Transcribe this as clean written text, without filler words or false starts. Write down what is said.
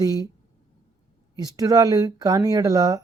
ఇష్టురాలు కాని యెడల.